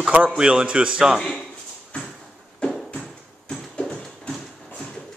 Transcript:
Cartwheel into a stomp.